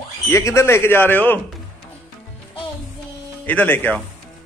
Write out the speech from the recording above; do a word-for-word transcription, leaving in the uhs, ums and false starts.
ये किधर लेके जा रहे हो? इधर लेके आओ।